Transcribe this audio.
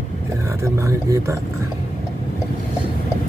Hindi na natin makikita.